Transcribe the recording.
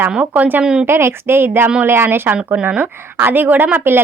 కొంచెం ఉంటే next day ఇద్దాములే అనేసి అనుకున్నాను. అది కూడా మా పిల్లలు.